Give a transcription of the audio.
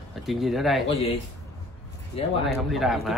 Chuyện gì nữa đây? Không có gì. Ghé qua nay không đi làm hả?